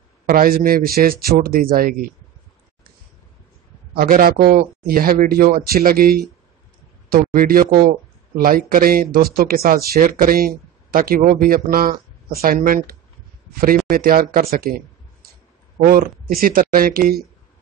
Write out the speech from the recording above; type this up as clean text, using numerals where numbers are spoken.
Price में विशेष छूट दी जाएगी। अगर आपको यह वीडियो अच्छी लगी तो वीडियो को लाइक करें, दोस्तों के साथ शेयर करें ताकि वो भी अपना असाइनमेंट फ्री में तैयार कर सकें। और इसी तरह की।